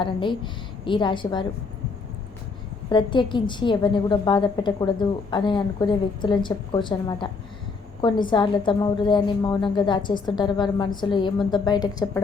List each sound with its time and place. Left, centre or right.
0.0 s a woman's voice: centre
2.9 s a woman's voice: centre